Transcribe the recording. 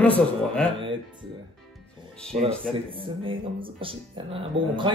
ますよ、そこはね。これは説明が難しいんだな。僕も。